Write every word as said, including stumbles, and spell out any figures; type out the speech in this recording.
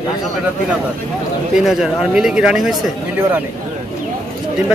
তিন হাজার। তিন হাজার। আর মিলি কি রানিং হয়েছে? মিলিও রানিং। ডিম।